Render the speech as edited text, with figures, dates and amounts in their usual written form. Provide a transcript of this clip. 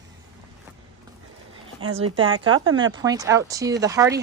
As we back up, I'm going to point out to you the hardy